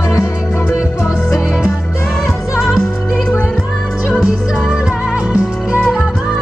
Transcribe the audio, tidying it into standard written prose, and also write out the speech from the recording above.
Come fosse in attesa di quel raggio di sole che la